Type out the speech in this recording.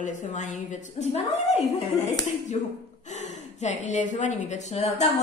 Le sue mani mi piacciono. Sì, ma non le devi fare vedere, stai giù. Cioè, le sue mani mi piacciono da